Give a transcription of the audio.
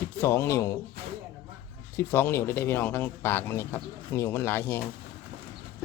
12 นิ้ว 12 นิ้วเลยได้พี่น้องทั้งปากมันนี่ครับ นิ้วมันหลายแฮง